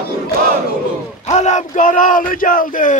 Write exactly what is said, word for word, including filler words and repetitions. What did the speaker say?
Qurban olum. Ələm Qaralı gəldi.